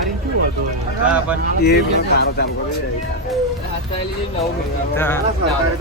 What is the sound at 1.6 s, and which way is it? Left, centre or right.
Speech, left.